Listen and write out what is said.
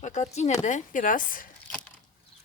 Fakat yine de biraz.